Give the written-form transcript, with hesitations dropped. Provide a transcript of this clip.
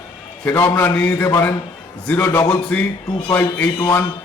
সেটাও আপনারা নিয়ে নিতে পারেন, 0332581।